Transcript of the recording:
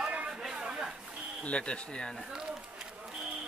Latest design है।